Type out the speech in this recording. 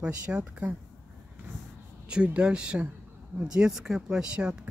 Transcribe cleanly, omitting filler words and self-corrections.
Площадка. Чуть дальше детская площадка.